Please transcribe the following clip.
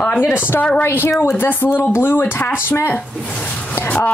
I'm going to start right here with this little blue attachment.